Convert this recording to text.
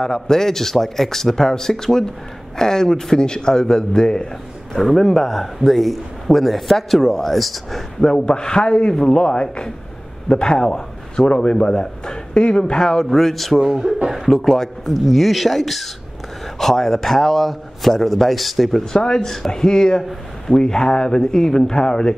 Up there, just like x to the power of 6 would, and would finish over there. Now remember, when they're factorised, they'll behave like the power. So what do I mean by that? Even powered roots will look like U shapes. Higher the power, flatter at the base, steeper at the sides. Here we have an even power at